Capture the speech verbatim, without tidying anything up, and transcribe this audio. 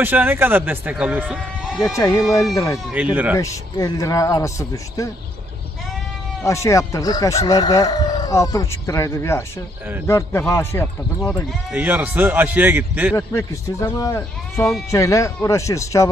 Başına ne kadar destek alıyorsun? Geçen yıl elli liraydı. elli lira. kırk beş elli lira arası düştü. Aşı yaptırdık. Aşılar da altı buçuk liraydı bir aşı. Evet. Dört defa aşı yaptırdım. O da gitti. E yarısı aşıya gitti. Üretmek istiyoruz ama son şeyle uğraşıyoruz. Çaba.